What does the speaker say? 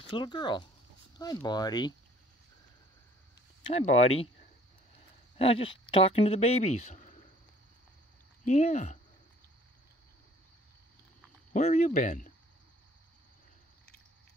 Little girl. Hi, buddy. Hi, buddy. I was just talking to the babies. Yeah. Where have you been?